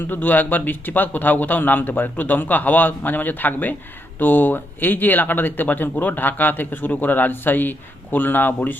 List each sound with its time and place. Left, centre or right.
0.0 s speech: left